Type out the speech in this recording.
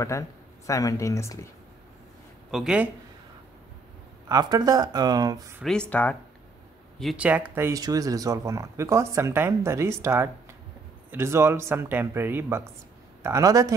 Button simultaneously. Okay, after the restart, you check the issue is resolved or not, because sometimes the restart resolves some temporary bugs. The another thing.